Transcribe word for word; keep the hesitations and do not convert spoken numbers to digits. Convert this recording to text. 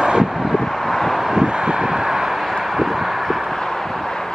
(no speech)